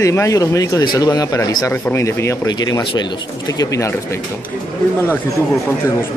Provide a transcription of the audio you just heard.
De mayo los médicos de salud van a paralizar de forma indefinida porque quieren más sueldos. ¿Usted qué opina al respecto? Muy mala actitud por parte de los